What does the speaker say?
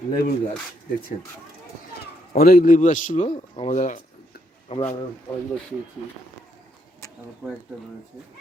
লেবুর গাছ দেখছেন, অনেক লেবু আসছিল আমাদের, আমরা অনেকগুলো খেয়েছি, আরো কয়েকটা রয়েছে।